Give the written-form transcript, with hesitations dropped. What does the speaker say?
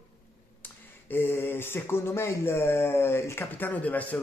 Secondo me il capitano deve essere